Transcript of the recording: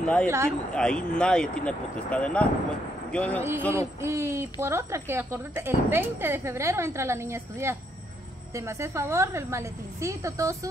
Ahí nadie tiene potestad de nada, pues. Yo solo... Y por otra, que acordate, el 20 de febrero entra la niña a estudiar. Te me haces favor, el maletincito, todo.